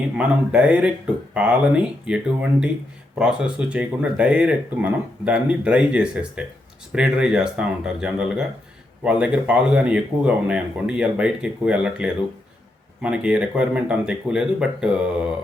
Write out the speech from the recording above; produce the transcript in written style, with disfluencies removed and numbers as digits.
మనం డైరెక్ట్ పాలని ఎటువంటి ప్రాసెస్ చేయకుండా డైరెక్ట్ మనం దాన్ని డ్రై చేసేస్తే, స్ప్రే డ్రై చేస్తూ ఉంటారు జనరల్గా. వాళ్ళ దగ్గర పాలు కానీ ఎక్కువగా ఉన్నాయనుకోండి, ఇవాళ బయటకి ఎక్కువ వెళ్ళట్లేదు, మనకి రిక్వైర్మెంట్ అంత ఎక్కువ లేదు, బట్.